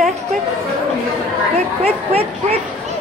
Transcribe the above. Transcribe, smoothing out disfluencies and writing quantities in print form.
Quick, quick, quick, quick, quick.